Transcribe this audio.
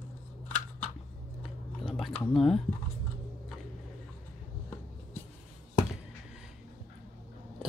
Put that back on there.